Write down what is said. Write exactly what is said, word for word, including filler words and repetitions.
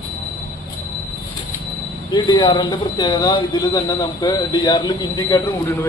ഈ D R എല്ലിന്റെ പ്രത്യേകത, ഇതിൽ തന്നെ നമുക്ക് ഡി ആർ എല്ലും ഇൻഡിക്കേറ്ററും കൂടിയാണ്.